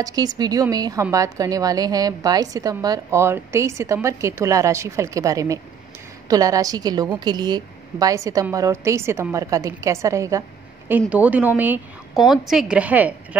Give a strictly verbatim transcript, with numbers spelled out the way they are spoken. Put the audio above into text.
आज की इस वीडियो में हम बात करने वाले हैं बाईस सितंबर और तेईस सितंबर के तुला राशि फल के बारे में। तुला राशि के लोगों के लिए बाईस सितंबर और तेईस सितंबर का दिन कैसा रहेगा, इन दो दिनों में कौन से ग्रह।